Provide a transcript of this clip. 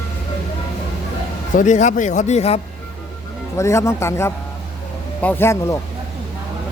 สวัสดีครับพระเอกฮอตดี้ครับ สวัสดีครับน้องตันครับ เป่าแค้นมาลูก